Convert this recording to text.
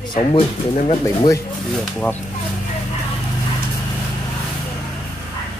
60 đến 1m70 đi phù hợp.